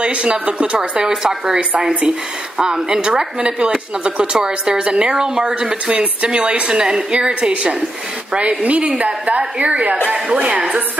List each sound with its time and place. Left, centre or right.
0.0 s a woman's voice: right
1.0 s a woman's voice: centre